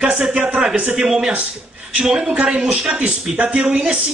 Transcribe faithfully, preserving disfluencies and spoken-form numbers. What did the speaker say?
Ca să te atragă, să te momească. Și în momentul în care ai mușcat ispita, te ruinezi.